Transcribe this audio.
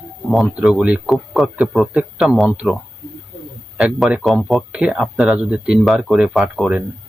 মন্ত্রগুলি কমপক্ষে প্রত্যেকটা মন্ত্র একবারে কমপক্ষে আপনারা যদি তিনবার করে পাঠ করেন।